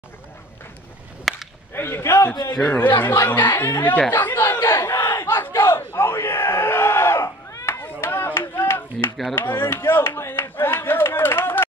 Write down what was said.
There you go, baby. Fitzgerald has one in the gap. Just like that. Let's go. Oh, yeah! He's got a double. There you go. There you go.